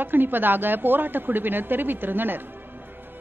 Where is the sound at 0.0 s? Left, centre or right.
Right.